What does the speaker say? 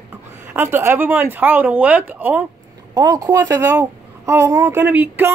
After everyone's hard work, all courses are all gonna be gone.